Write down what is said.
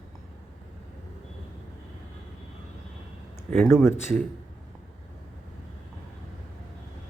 ఎండుమిర్చి.